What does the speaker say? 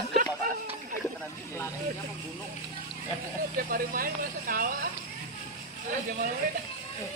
Pelatihnya membunuh. Tiap hari main masa kalah. Jamal.